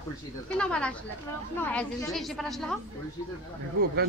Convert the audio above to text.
فين هو راجلك؟ فين هو عزيز؟ مشى يجيب راجلها؟ هو بغا.